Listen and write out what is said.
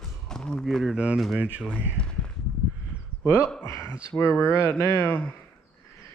I'll get her done eventually. Well, that's where we're at now.